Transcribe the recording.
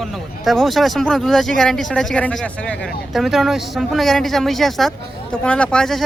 तर भाऊ, सगळ्या संपूर्ण दुधाची गॅरंटी, सड्याची गॅरंटी? सगळ्या गॅरंटी. तर मित्रांनो, संपूर्ण गॅरंटीच्या म्हशी असतात. तर कोणाला पाहिजे असेल.